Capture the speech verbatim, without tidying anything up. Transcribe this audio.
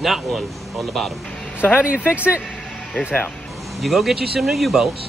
Not one on the bottom. So how do you fix it? Here's how. You go get you some new U-bolts.